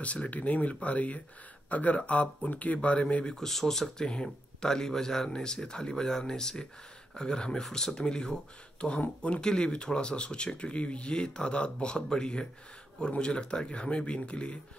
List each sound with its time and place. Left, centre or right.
0.0 s speech: left
3.3 s speech: centre
4.1 s speech: left
9.4 s speech: centre